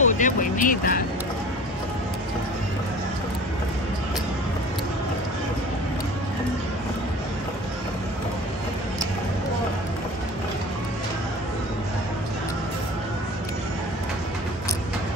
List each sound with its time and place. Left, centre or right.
0.0 s speech: left